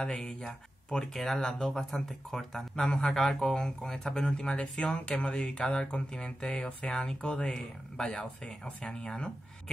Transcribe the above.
De ella, porque eran las dos bastante cortas. Vamos a acabar con esta penúltima lección que hemos dedicado al continente oceánico de, vaya, Oceanía, ¿no?